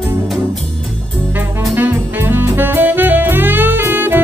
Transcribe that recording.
(no speech)